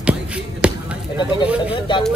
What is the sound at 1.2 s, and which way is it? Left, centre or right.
Speech, centre.